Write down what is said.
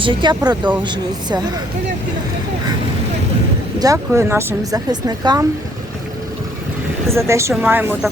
Життя продовжується. Дякую нашим захисникам за те, що маємо таку.